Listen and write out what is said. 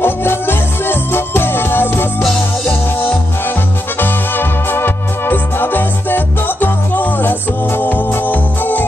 Otras veces con penas nos paga. Esta vez te tocó corazón.